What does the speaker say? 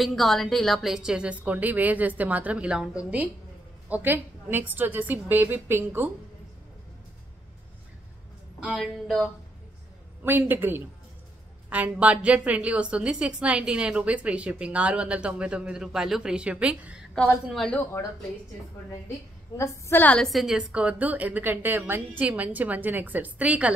Pink కావాలంటే ఇలా place చేసేసుకోండి. వేర్ చేస్తే మాత్రం ఇలా ఉంటుంది. ఓకే, నెక్స్ట్ వచ్చేసి baby pink and mint green and budget friendly వస్తుంది. 699 rupees free shipping, 699 రూపాయలు ఫ్రీ షిప్పింగ్. కావాల్సిన వాళ్ళు ఆర్డర్ ప్లేస్ చేసుకోండి. ఇంకా అస్సలు ఆలస్యం చేసుకోవద్దు, ఎందుకంటే మంచి మంచి మంచి neck sets 3 colour.